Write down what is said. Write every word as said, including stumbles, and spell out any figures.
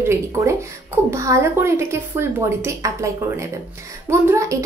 Ready করে খুব ভালো করে এটাকে ফুল বডিতে অ্যাপ্লাই করে নেবে। বন্ধুরা, এটা।